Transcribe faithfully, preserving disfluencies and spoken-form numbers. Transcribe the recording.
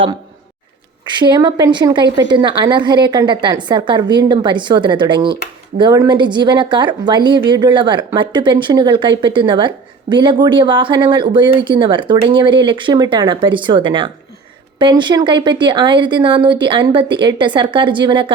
ക്ഷേമ പെൻഷൻ കൈപ്പറ്റുന്ന അനർഹരെ കണ്ടെത്താൻ സർക്കാർ വീണ്ടും പരിശോധന തുടങ്ങി. ഗവൺമെന്റ് ജീവനക്കാർ, വലിയ വീടുള്ളവർ, മറ്റു പെൻഷനുകൾ കൈപ്പറ്റുന്നവർ, വില കൂടിയ വാഹനങ്ങൾ ഉപയോഗിക്കുന്നവർ തുടങ്ങിയവരെ ലക്ഷ്യമിട്ടാണ് പരിശോധന. പെൻഷൻ കൈപ്പറ്റിയ ആയിരത്തി നാനൂറ്റി അൻപത്തി എട്ട് സർക്കാർ ജീവനക്കാർ.